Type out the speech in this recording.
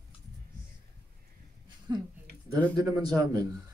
Ganun din naman sa amin.